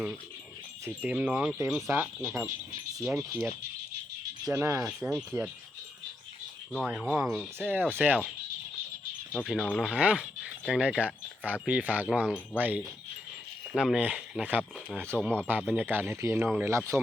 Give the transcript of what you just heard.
สิเต็มหนองเต็มสระนะครับ เสียงเขียดจะหน้าเสียงเขียด น้อยฮ้องแซวแซว เนาะพี่น้องเนาะฮะจังได้กะฝากพี่ฝากน้องไว้ นำแน่นะครับส่งมอบภาพบรรยากาศให้พี่น้องได้รับชม